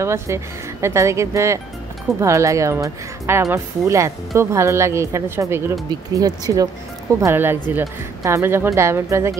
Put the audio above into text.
ভালোবাসে, তাদেরকে খুব ভালো লাগে আমার। আর আমার ফুল এত ভালো লাগে, এখানে সব এগুলো বিক্রি হচ্ছিল, খুব ভালো লাগছিল। তা আমরা যখন ডায়মন্ড প্লাজা।